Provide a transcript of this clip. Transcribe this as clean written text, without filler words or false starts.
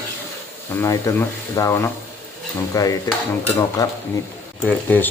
നന്നായിട്ടൊന്ന് ഇതാവണം. നമുക്കായിട്ട് നമുക്ക് നോക്കാം. ഇനി ടേസ്റ്റ്.